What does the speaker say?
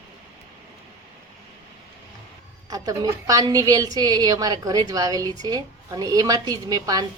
આ તમે પાનની વેલ છે, એ અમારા ઘરે જ વાવેલી છે અને એમાંથી જ મેં પાન.